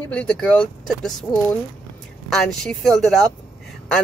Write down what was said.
You believe the girl took the spoon and she filled it up and